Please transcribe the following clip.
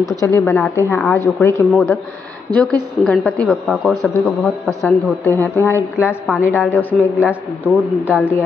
तो चलिए बनाते हैं आज उकड़ी के मोदक, जो कि गणपति बप्पा को और सभी को बहुत पसंद होते हैं। तो यहाँ एक गिलास पानी डाल दिया, उसमें एक गिलास दूध डाल दिया।